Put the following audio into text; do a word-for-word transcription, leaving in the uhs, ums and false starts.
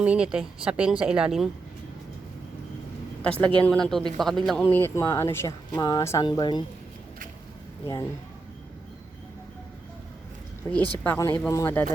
Uminit eh. Sapin sa ilalim. Tapos lagyan mo ng tubig. Baka biglang uminit, maano siya, ma-sunburn. Yan. Mag-iisip pa ako ng ibang mga dada.